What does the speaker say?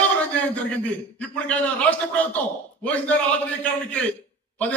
అన్యాయం జరిగింది. ఇప్పటికైనా రాష్ట్ర ప్రభుత్వం వంశధార ఆధునీకరణకి